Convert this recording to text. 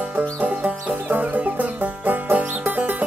(no speech)